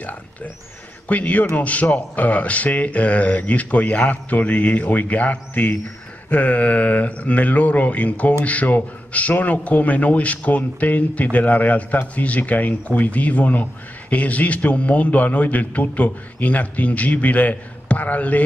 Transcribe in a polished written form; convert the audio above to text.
Quindi io non so se gli scoiattoli o i gatti nel loro inconscio sono come noi scontenti della realtà fisica in cui vivono e esiste un mondo a noi del tutto inattingibile, parallelo.